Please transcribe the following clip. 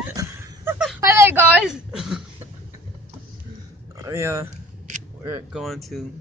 Hello, guys. Yeah, we're going to.